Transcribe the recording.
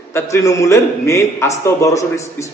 তা তৃণমূলের মেইন আস্থা ও ভরসার।